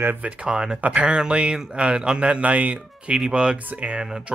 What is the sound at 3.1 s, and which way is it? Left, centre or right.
Speech, right.